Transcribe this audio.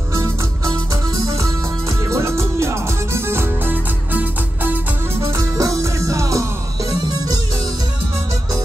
Llegó la cumbia. Promesa.